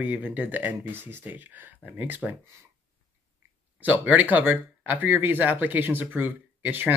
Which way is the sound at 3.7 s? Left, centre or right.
Right.